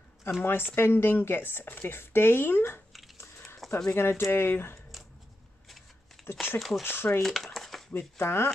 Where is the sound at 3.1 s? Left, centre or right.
Left.